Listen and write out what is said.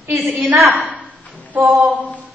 Is enough for.